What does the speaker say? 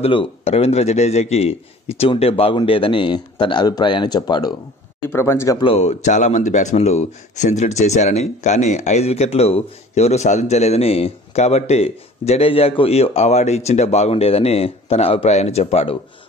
బదులు రవీంద్ర జడేజాకి ఇచ్చి ఉంటే బాగుండేదని తన అభిప్రాయాన్ని చెప్పాడు. ఈ ప్రపంచ కప్లో చాలామంది బ్యాట్స్మెన్లు సెంచరీలు చేశారని, కానీ 5 వికెట్లు ఎవరూ సాధించలేదని, కాబట్టి జడేజాకు ఈ అవార్డు ఇచ్చింటే బాగుండేదని తన అభిప్రాయాన్ని చెప్పాడు.